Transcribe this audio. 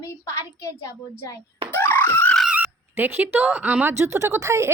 আমি পার্কে যাব, যাই। দেখি তো আমার জুতোটা কোথায়।